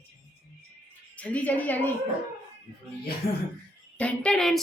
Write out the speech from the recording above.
જલ્દી જલ્દી જલ્દી. ભૂલી ગયો. Ton ton.